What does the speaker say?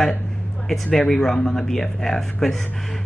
But it's very wrong, mga BFF, because